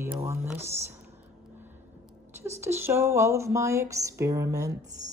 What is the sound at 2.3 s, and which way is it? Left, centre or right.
Speech, centre.